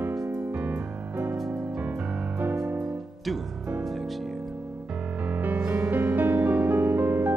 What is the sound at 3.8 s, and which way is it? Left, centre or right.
Music, centre.